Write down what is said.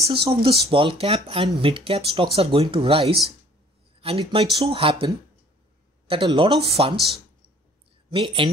Prices of the small cap and mid cap stocks are going to rise, and it might so happen that a lot of funds may end